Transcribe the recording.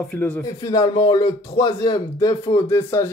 Philosophique. Et finalement, le troisième défaut des Sagittaires.